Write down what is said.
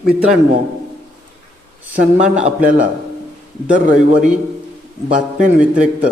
मित्रांनो, सन्मान आपल्याला दर रविवारी बातम्यांव्यतिरिक्त.